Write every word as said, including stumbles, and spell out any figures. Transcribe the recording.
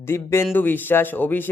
Dibyendu Biswas, Abhishek.